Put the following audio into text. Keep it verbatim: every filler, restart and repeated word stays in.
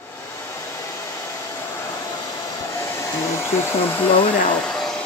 And I'm just gonna blow it out.